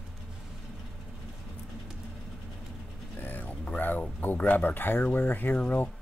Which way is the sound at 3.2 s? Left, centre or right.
Left.